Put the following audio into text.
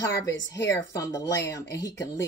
Harvest hair from the lamb and he can live.